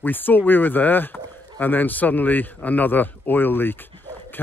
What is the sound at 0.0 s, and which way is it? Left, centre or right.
Speech, left.